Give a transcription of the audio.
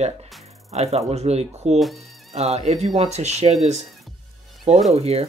That I thought was really cool. If you want to share this photo here,